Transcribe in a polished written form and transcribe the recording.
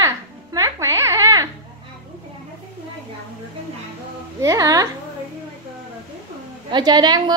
Mát mẻ rồi ha. Vậy hả? Rồi trời đang mưa.